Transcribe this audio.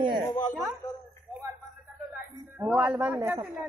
Mobile बंद है सब।